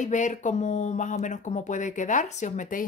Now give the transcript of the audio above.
Ver cómo más o menos cómo puede quedar si os metéis.